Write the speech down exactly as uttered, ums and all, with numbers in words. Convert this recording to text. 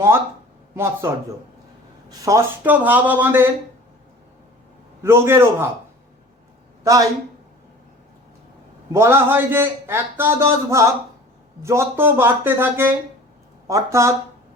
মদ, মৎসর্য। ষষ্ঠ ভাব আমাদের রোগের অভাব। তাই বলা হয় যে একাদশ ভাব যত বাড়তে থাকে, অর্থাৎ।